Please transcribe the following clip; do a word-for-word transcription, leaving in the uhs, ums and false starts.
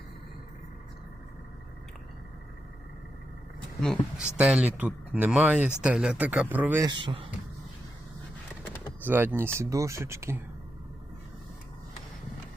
Ну, стелі тут немає, стеля така провисша. Задні сідушечки.